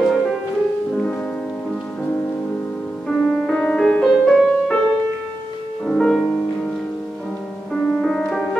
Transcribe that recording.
(no speech)